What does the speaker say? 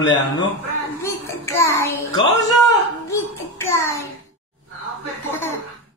Compleanno? Bitcoin. Cosa? Bitcoin.